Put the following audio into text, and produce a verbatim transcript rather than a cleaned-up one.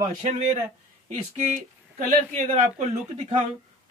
Wash and where है। इसकी colour की अगर आपको लुक दिखाऊं।